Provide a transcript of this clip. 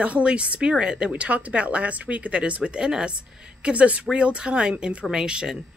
The Holy Spirit that we talked about last week that is within us gives us real-time information.